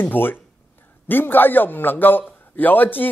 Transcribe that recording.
倍，點解又唔能夠有一支？